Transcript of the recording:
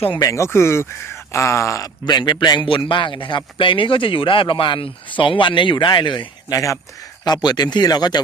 ช่วงแบ่งก็คือ แบ่งไปแปลงบนบ้างนะครับ แปลงนี้ก็จะอยู่ได้ประมาณ 2 วันเนี้อยู่ได้เลยนะครับ เราเปิดเต็มที่เราก็จะ